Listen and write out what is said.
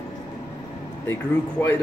They grew quite